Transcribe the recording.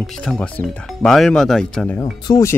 비슷한 것 같습니다. 마을마다 있잖아요. 수호신.